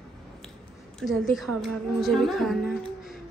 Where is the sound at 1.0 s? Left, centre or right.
Centre.